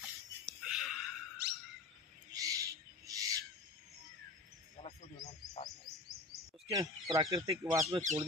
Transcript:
उसके प्राकृतिक वास में छोड़।